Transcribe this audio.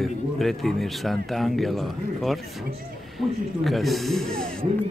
Pretīm ir Sant'Angelo forts, kas